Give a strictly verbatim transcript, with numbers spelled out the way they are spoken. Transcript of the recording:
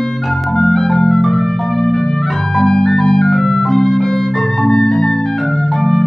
(no speech)